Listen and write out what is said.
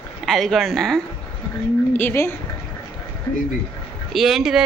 అది కూడా ఇది ఏంటిది?